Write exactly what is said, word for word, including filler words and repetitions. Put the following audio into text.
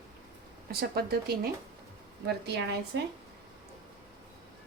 अशा पद्धतीने वरती आणायचं आहे.